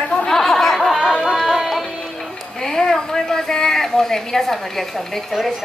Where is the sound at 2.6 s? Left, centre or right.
Centre.